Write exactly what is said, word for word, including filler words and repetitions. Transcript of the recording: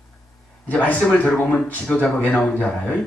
이제 말씀을 들어보면 지도자가 왜 나오는지 알아요?